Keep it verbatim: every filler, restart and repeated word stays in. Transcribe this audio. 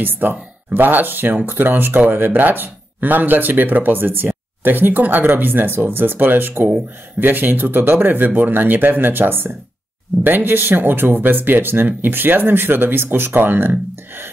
Wahasz się, którą szkołę wybrać? Mam dla Ciebie propozycję. Technikum Agrobiznesu w Zespole Szkół w Jasieńcu to dobry wybór na niepewne czasy. Będziesz się uczył w bezpiecznym i przyjaznym środowisku szkolnym.